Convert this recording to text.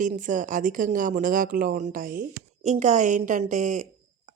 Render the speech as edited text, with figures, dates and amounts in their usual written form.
Proteins అధికంగా మునగాకులో ఉంటాయి. ఇంకా ఏంటంటే.